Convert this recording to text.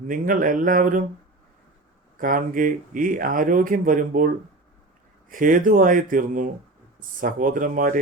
നിങ്ങൾ എല്ലാവരും കാൺകെ ഈ ആരോഗ്യം വരുമ്പോൾ ഹേതുവായി തീർന്നു. സഹോദരന്മാരെ.